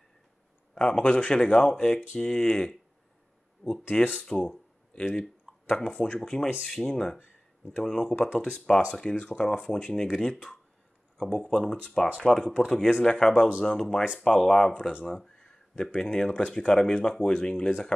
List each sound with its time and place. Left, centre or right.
0.7 s speech: centre
3.9 s speech: centre